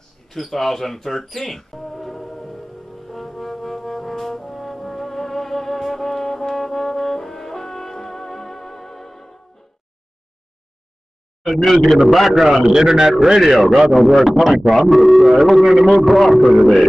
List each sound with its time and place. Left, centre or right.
0.3 s speech: centre
3.1 s brass instrument: centre
11.4 s a man's voice: centre
12.6 s a man's voice: right
13.4 s a man's voice: centre
14.7 s a man's voice: centre